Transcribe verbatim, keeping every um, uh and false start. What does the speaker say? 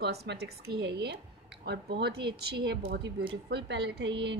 Cosmetics की है ये और बहुत ही अच्छी है, बहुत ही ब्यूटीफुल पैलेट है ये।